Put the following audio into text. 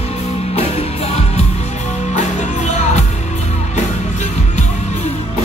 I can dance, I can laugh.